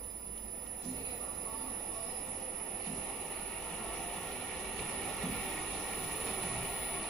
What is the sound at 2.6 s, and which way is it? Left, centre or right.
Vehicle, centre.